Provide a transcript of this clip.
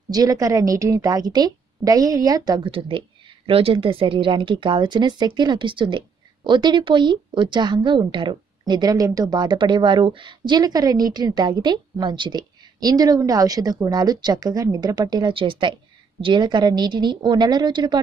జీలకర్ర నీటిని తాగితే డయేరియా తగ్గుతుంది. రోజంతా శరీరానికి కావలసిన శక్తి లభిస్తుంది. ఒత్తిడిపోయి ఉత్సాహంగా ఉంటారు. నిద్రలేమితో బాధపడేవారు జీలకర్ర నీటిని తాగితే మంచిది. ఇందులో ఉండే ఔషధ గుణాలు చక్కగా నిద్రపట్టేలా చేస్తాయి. జీలకర్ర నీటిని ఓ నెల రోజుల పాటు